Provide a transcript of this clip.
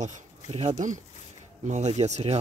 Рядом. Молодец, рядом.